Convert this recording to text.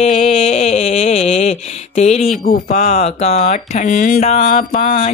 तेरी गुफा का ठंडा पानी।